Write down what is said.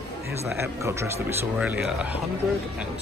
Here's that Epcot dress that we saw earlier, 100.